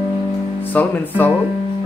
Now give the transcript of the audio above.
សុលមានសុល។